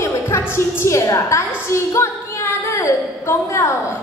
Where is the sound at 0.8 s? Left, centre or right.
Left.